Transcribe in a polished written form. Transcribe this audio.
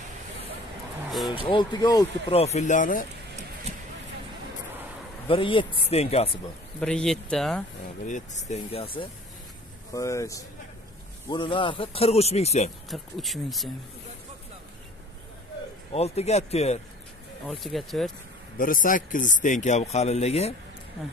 Xo'sh, 6 ga 6 profillarni 1.7 стенка si bu. 1.7, ha? Ha, 1.7 стенка si. Xo'sh. Buni narxi 43 ming so'm. 43 ming so'm. 6 ga 4. 6 ga 4. 1.8 стенка bu qalinligi.